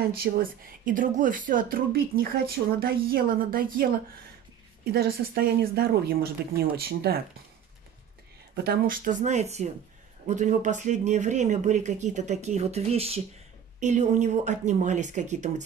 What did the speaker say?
Заканчивалось, и другое все отрубить не хочу, надоело, надоело. И даже состояние здоровья, может быть, не очень, да. Потому что, знаете, вот у него последнее время были какие-то такие вот вещи, или у него отнимались какие-то.